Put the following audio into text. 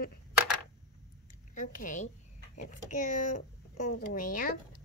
Okay, let's go all the way up.